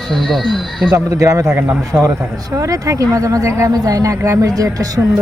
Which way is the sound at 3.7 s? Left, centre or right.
Right.